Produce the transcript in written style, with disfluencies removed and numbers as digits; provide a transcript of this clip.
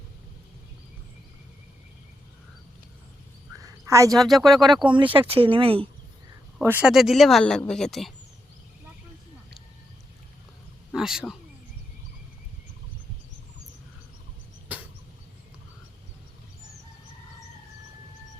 High ঝপঝপ করে করে কমলি শাক ছিঁড়ে নিবে নি, ওর সাথে দিলে ভালো লাগবে খেতে। আসো।